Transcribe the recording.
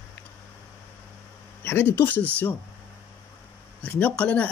الحاجات دي بتفسد الصيام، لكن يبقى لنا.